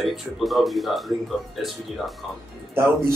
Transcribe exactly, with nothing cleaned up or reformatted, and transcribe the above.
w w w dot link up S V G dot com. That would be.